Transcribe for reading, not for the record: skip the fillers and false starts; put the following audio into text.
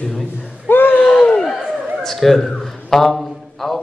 Excuse me. It's good. I'll